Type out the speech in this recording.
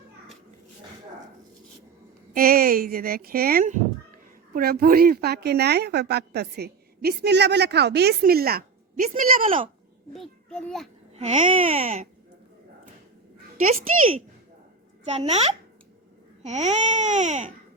এই যে দেখেন, পুরোপুরি পাকে নাই, আবার পাকতাছে। বিসমিল্লা বলে খাও, বিসমিল্লা, বিসমিল্লা বলো। হ্যাঁ, টেস্টি জান্নাত। হ্যাঁ।